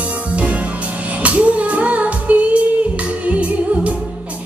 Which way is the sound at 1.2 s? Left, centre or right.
Right.